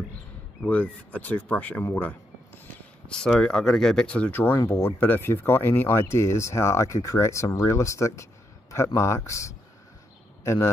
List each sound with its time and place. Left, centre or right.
0.6 s speech: centre
3.1 s a man's voice: centre; by 10.7 s left